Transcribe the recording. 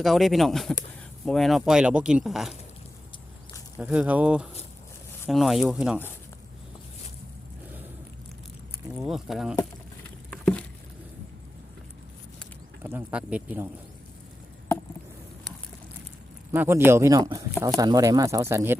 เก่าเด้พี่น้อง บ่แม่นว่าปล่อยเราบ่กินปลา ก็คือเขา ยังหน่อยอยู่พี่น้อง โอ้กำลังปักเบ็ดพี่น้อง มาคนเดียวพี่น้องสาวสันบ่ได้มาสาวสันเฮ็ด